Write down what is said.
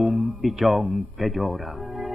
Un pichón que llora.